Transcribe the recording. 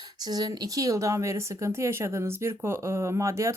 Sizin 2 yıldan beri sıkıntı yaşadığınız bir maddiyat